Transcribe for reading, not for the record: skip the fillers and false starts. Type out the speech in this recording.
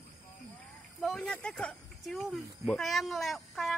Baunya teh kecium kayak.